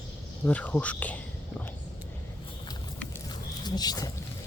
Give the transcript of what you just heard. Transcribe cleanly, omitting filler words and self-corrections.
Верхушки. Ой. Бачите?